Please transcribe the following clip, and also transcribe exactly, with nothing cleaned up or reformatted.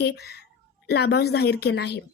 लाभांश जाहीर केला आहे.